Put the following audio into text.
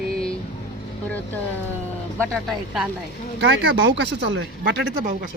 परत बटाटा आहे, कांदा आहे. काय काय भाव कसं चालू आहे? बटाट्याचा भाव कसा?